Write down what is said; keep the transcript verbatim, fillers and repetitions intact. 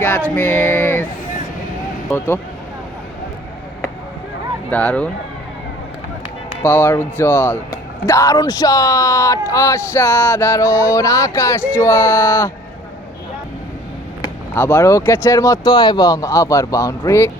Catch miss তো দারুণ পাওয়ার উজ্জ্বল, দারুণ শট, অসাধারণ আকাশ ছোঁয়া, আবারও ক্যাচের মতো এবং আবার বাউন্ডারি।